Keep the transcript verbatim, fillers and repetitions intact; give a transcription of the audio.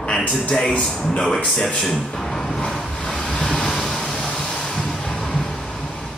And today's no exception.